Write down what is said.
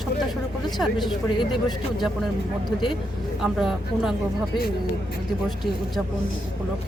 সপ্তাহ শুরু করেছে। আর বিশেষ করে এই দিবসটি উদযাপনের মধ্য দিয়ে আমরা পূর্ণাঙ্গভাবে দিবসটি উদযাপন উপলক্ষে।